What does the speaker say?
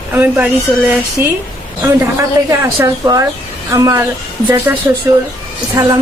আমি বাড়ি চলে আসি। আমি ঢাকা থেকে আসার পর আমার জ্যাঠা শ্বশুর সালাম।